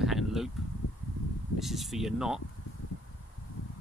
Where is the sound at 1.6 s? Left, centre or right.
Centre.